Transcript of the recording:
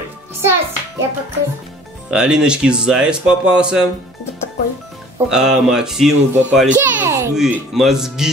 Сейчас я покажу. Алиночке заяц попался. Вот такой. А Максиму попались мозги.